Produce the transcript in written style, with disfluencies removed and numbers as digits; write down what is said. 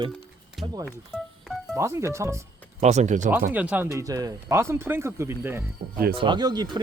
파이브 가이즈 맛은 괜찮았어. 맛은 괜찮다. 맛은 괜찮은데 이제 맛은 프랭크급인데 비해서. 가격이.